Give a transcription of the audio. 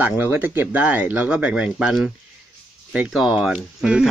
หลังเราก็จะเก็บได้ เราก็แบ่งปัน ไปก่อนผลสุด